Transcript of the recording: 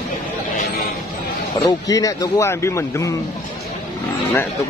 Rugi nek tuku ambi mendem. Nek tuku.